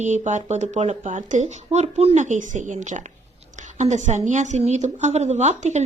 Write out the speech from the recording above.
பார்ப்பது போல பார்த்து ஒரு புன்னகை செய் என்றார். அந்த சன்னியாசி மீதும் அவரது வார்த்தைகள்.